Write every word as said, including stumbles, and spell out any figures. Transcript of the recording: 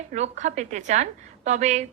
রক্ষা পেতে চান, তবে।